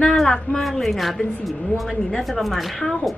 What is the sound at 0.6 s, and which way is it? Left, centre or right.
A woman's voice, centre.